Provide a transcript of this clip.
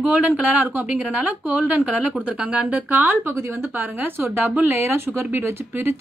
Golden கலரா இருக்கும் அப்படிங்கறனால கோல்டன் கலர்ல கொடுத்துருக்காங்க. அந்த கால் பகுதி வந்து பாருங்க. ஸோ டபுள் லேயரா சுகர் பீட் வச்சு பிரிச்சு.